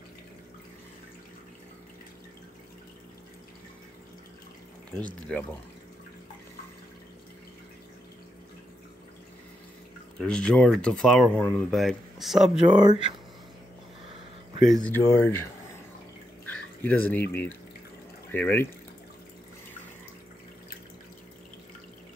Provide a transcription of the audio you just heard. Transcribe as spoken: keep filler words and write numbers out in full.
There's the devil. There's George, the flower horn in the back. What's up, George? Crazy George. He doesn't eat meat. Okay, ready?